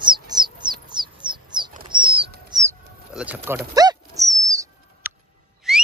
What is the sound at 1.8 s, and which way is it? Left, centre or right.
Bird flight, centre.